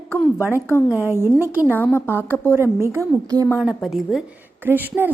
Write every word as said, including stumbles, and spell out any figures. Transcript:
வணக்கங்க. இன்னைக்கு நாம் பார்க்க போகிற மிக முக்கியமான பதிவு கிருஷ்ணர்.